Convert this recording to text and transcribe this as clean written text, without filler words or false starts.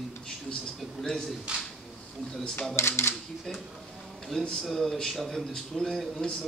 Știu să speculeze punctele slabe ale unei echipe, însă și avem destule, însă.